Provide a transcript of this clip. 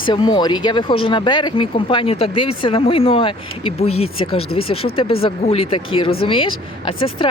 В морі. Я виходжу на берег, мій компанію так дивиться на мої ноги і боїться. Каже: "Дивися, що в тебе за гулі такі, розумієш?" А це страшно.